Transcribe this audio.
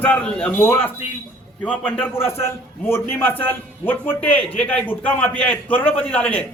मोहोळ असतील किंवा पंढरपूर असेल, मोडनिंब असेल, मोठमोठे जे काही गुटखा माफिया आहेत, करोडपती झालेले आहेत.